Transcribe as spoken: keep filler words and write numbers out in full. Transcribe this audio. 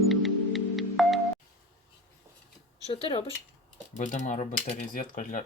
Що ти робиш? Будемо робити розетку для.